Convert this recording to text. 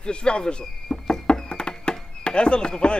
Fiirso, fiican fiirso. Heesta la isku faday.